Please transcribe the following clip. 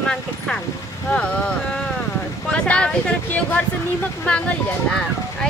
मांग के खा ली। हाँ। हाँ, पैसा बता दे, केहू घर से नीमक मांगल जाला?